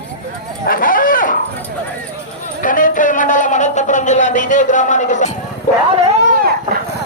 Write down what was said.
కనేకల్ మండలం, అనంతపురం జిల్లా, ఇదే గ్రామానికి.